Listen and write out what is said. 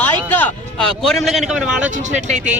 ఆ యొక్క కోణంలో కనుక మనం ఆలోచించినట్లయితే.